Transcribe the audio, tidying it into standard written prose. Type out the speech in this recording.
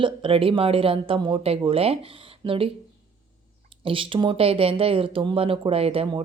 Ready ಮಾಡಿರೋಂಥ ಮೂಟೆಗಳೇ ನೋಡಿ. ಎಷ್ಟು ಮೂಟೆ ಇದೆ ಅಂದರೆ ಇದ್ರ ತುಂಬಾ ಕೂಡ ಇದೆ.